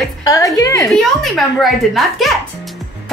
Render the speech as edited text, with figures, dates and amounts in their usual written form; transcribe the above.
Again. The only member I did not get.